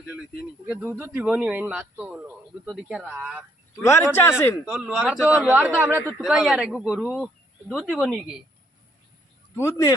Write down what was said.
ওকে দুধ দিব নি, এই মাত তো হলো, এগু তো দেখিয়া রাখ। লোয়ার ইচ্ছা আছে নি? তোর লোয়ার আমার তো লোয়ার তো আমরা তো তুকাইয়ার এগু গরু দুধ দিব নি কি? দুধ নি?